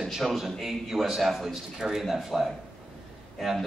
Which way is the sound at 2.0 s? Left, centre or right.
Centre.